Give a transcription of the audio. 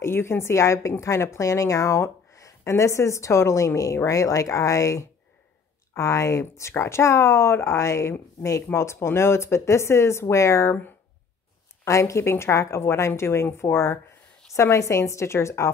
You can see I've been kind of planning out, and this is totally me, right? Like I scratch out, I make multiple notes, but this is where I'm keeping track of what I'm doing for Semisane Stitchers